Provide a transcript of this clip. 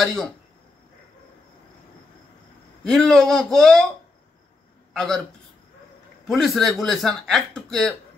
इन लोगों को अगर police regulation act के